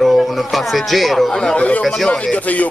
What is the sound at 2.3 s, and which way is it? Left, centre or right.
Speech, left.